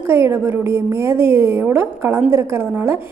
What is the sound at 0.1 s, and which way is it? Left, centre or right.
A woman's voice, right.